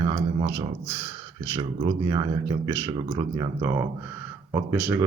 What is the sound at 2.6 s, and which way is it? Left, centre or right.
Speech, centre.